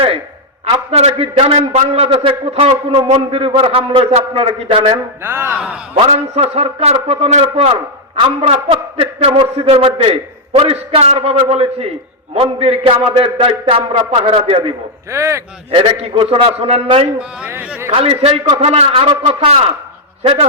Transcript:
আপনারা কি জানেন বাংলাদেশে কোথাও কোনো মন্দিরের উপর হামলা হয়েছে? আপনারা কি জানেন? বরঞ্চ সরকার পতনের পর আমরা প্রত্যেকটা মসজিদের মধ্যে পরিষ্কার ভাবে বলেছি, মন্দিরকে আমাদের দায়িত্বে আমরা পাহারা দিয়ে দিব। এটা কি ঘোষণা শোনেন নাই? খালি সেই কথা না, আরো কথা। সেটা।